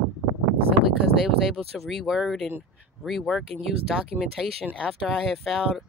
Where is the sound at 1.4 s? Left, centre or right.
Centre.